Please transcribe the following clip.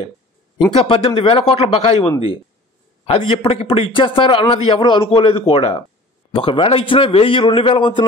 ఇంకా 18,000 కోట్ల బకాయి ఉంది. అది ఇప్పటికిప్పుడు ఇచ్చేస్తారు అన్నది ఎవరూ అనుకోలేదు కూడా. ఒకవేళ ఇచ్చిన 1000-2000 వంతున.